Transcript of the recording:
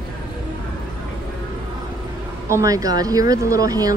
Oh my god, here are the little hand